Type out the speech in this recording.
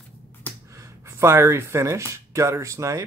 Fiery Finish, Gutter Snipe.